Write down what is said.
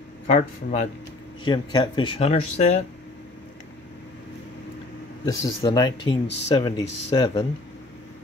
Card for my Gem Catfish Hunter set. This is the 1977.